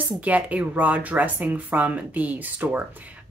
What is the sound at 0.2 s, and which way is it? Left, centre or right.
A woman's voice, right.